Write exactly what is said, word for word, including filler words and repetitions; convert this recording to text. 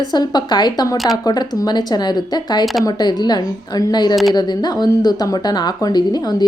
ಸ್ವಲ್ಪ ಕಾಯಿ ಟೊಮೊಟೊ ಹಾಕ್ಕೊಂಡ್ರೆ ತುಂಬಾ ಚೆನ್ನಾಗಿರುತ್ತೆ. ಕಾಯಿ ಟೊಮೊಟೊ ಇರಲಿಲ್ಲ, ಹಣ್ಣ ಇರೋದು ಇರೋದ್ರಿಂದ ಒಂದು ಟೊಮೊಟೊನ ಹಾಕ್ಕೊಂಡಿದ್ದೀನಿ. ಒಂದು.